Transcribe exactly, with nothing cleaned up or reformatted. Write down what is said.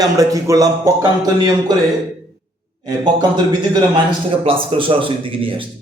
আমরা কি করলাম? পক্ষান্তর নিয়ম করে, এ, পক্ষান্তর বিধি করে মাইনাসটাকে প্লাস করে সরাসরি দিকে নিয়ে আসছি।